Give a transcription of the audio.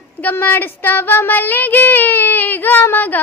ಗಮ್ಮಡಿಸ್ತಾವ ಮಲ್ಲಿಗೆ ಘಮ.